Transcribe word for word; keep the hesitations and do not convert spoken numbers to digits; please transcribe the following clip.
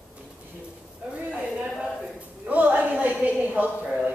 Oh, really? And not helping? Well, I mean, like, they, they helped her, like.